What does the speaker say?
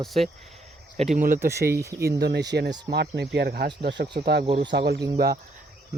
হচ্ছে। এটি মূলত সেই ইন্দোনেশিয়ান স্মার্ট নেপিয়ার ঘাস। দর্শক শ্রোতা, গরু ছাগল কিংবা